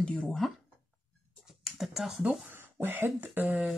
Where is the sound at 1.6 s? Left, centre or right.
Centre.